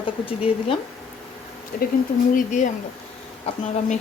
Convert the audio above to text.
কুচি দিয়ে দিলাম। এটা কিন্তু মুড়ি দিয়ে আপনারা।